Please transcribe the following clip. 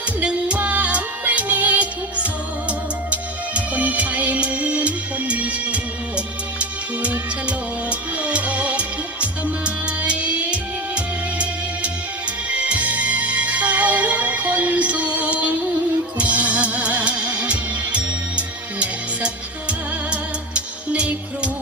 หนึ่งว่าไม่มีทุกโศก คนไทยเหมือนคนมีโชค ถูกโฉลกโลกทุกสมัย เคารพคนสูงกว่า และศรัทธาในครู